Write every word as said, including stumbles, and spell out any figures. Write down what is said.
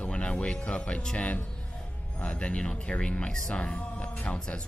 So when I wake up, I chant. Uh, then, you know, carrying my son, that counts as